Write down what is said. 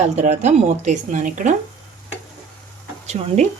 తర్వాత మూత తీస్తున్నాను. ఇక్కడ చూడండి.